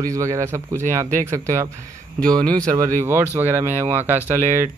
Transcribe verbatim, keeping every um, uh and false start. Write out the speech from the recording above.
वगैरह सब कुछ है। यहाँ देख सकते हो आप जो new server rewards वगैरह में है वहाँ का स्टालेट।